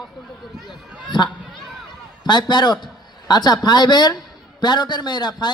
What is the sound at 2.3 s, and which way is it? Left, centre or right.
Speech, left.